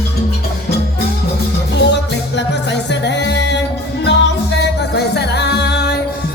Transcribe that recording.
หมวกเหล็กแล้วก็ใส่เสื้อแดง น้องแกก็ใส่เสื้อลาย